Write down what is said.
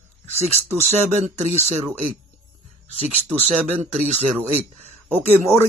627308. 627308. Okay, mao.